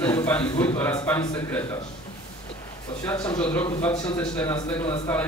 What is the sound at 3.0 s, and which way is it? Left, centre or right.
A man's voice, centre.